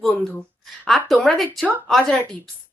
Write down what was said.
বন্ধু, আর তোমরা দেখছো অজানা টিপস।